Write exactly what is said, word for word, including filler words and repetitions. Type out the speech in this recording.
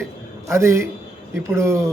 అది ఇప్పుడు.